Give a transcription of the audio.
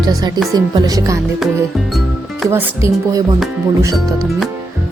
त्यासाठी सिंपल असे कांदे पोहे किंवा स्टीम पोहे बोलू शकता तुम्ही.